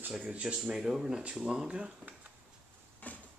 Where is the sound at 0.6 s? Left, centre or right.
Centre.